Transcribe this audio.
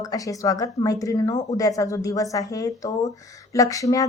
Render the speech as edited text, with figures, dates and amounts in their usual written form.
असे स्वागत. मैत्रिणींनो, उद्याचा जो दिवस आहे तो लक्ष्म्या.